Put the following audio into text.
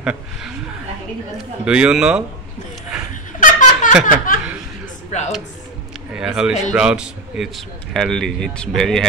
Do you know? Sprouts. এয়া হ'ল sprouts. It's healthy, it's very.